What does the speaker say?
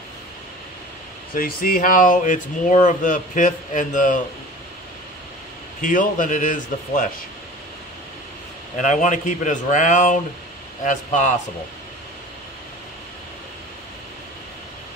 So you see how it's more of the pith and the peel than it is the flesh. And I want to keep it as round as possible.